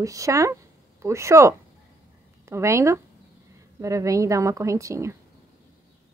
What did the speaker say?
Puxa, puxou. Tão vendo? Agora vem e dá uma correntinha.